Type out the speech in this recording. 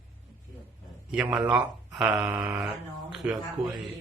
ยังมาเลาะ เครือกล้วย